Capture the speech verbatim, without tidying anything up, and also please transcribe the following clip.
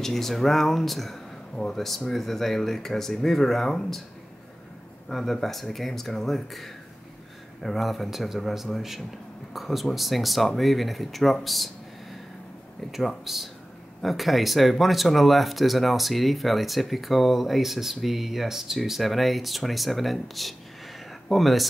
Images around, or the smoother they look as they move around, and the better the game's gonna look, irrelevant of the resolution, because once things start moving, if it drops, it drops. Okay, so monitor on the left is an L C D, fairly typical, Asus V S two seven eight, twenty-seven inch, one millisecond.